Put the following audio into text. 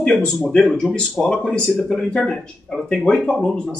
Temos o modelo de uma escola conhecida pela internet. Ela tem 8 alunos na